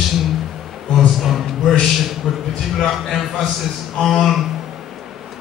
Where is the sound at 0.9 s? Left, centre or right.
Centre.